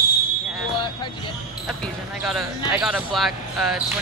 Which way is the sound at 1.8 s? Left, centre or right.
Centre.